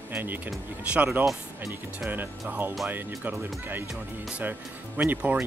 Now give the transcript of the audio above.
And you can shut it off and you can turn it the whole way, and you've got a little gauge on here. So when you're pouring